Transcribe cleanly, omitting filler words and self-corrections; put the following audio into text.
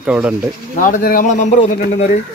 അവിടെ ഉണ്ട്. നാടൻ നമ്മളെ മെമ്പർ വന്നിട്ടുണ്ടെന്ന്.